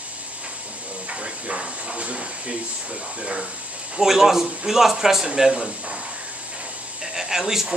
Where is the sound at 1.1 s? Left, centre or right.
Right.